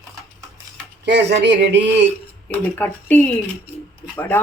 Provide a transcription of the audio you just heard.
Kesari ready. இது கட்டி.